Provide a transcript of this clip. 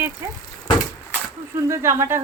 খুব সুন্দর জামাটা।